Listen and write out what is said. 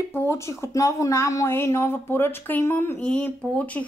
Получих отново на Amway, нова поръчка имам и получих.